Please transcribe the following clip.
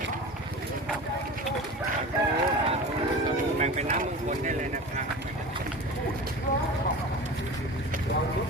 แบ่งเป็นน้ำมงคลได้เลยนะครับ